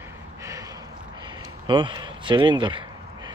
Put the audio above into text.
О, цилиндр.